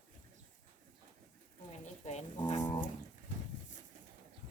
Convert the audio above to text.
แม่นอีแขวนบ่หัก